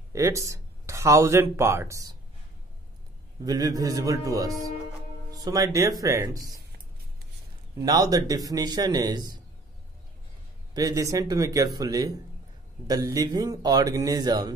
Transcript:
Its 1000 parts will be visible to us. So my dear friends, now the definition is, please listen to me carefully. The living organism.